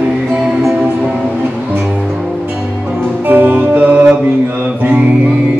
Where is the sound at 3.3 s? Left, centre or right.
Right.